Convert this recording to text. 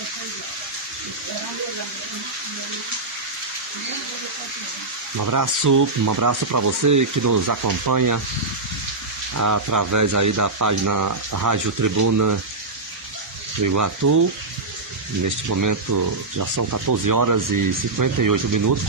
Um abraço para você que nos acompanha através aí da página Rádio Tribuna do Iguatu. Neste momento já são 14 horas e 58 minutos.